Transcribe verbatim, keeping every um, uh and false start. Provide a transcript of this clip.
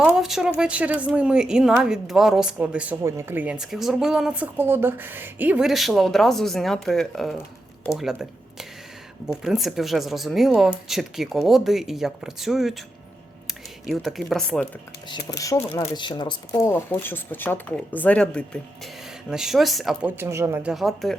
Вчора ввечері з ними, і навіть два розклади сьогодні клієнтських зробила на цих колодах, і вирішила одразу зняти е, огляди. Бо, в принципі, вже зрозуміло, чіткі колоди і як працюють. І отакий браслетик ще прийшов, навіть ще не розпаковувала, хочу спочатку зарядити на щось, а потім вже надягати.